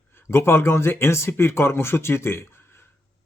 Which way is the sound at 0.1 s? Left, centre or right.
Left.